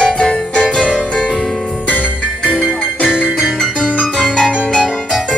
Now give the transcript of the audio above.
(no speech)